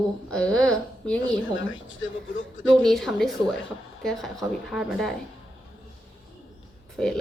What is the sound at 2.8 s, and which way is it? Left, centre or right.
A woman's voice, centre.